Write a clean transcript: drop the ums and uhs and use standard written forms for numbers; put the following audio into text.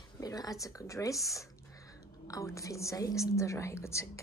मेरो आजको dress outfit चाहिँ यस्तो रहेको छ।